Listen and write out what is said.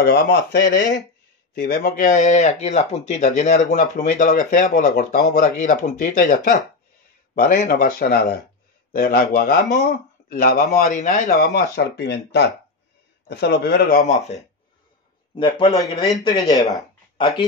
Lo que vamos a hacer es, si vemos que aquí en las puntitas tiene algunas plumitas o lo que sea, pues la cortamos por aquí las puntitas y ya está, ¿vale? No pasa nada. La enjuagamos, la vamos a harinar y la vamos a salpimentar. Eso es lo primero que vamos a hacer. Después los ingredientes que lleva. Aquí